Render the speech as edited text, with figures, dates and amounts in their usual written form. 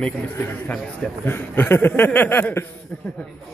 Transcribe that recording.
Make a mistake, it's time to step it up.